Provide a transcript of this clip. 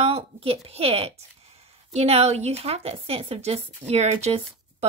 Don't get picked, you know, you have that sense of just, you're just